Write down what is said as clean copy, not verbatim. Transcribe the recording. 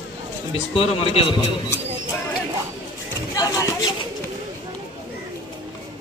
தம்பி ஸ்கோரை மறைக்காதப்பா.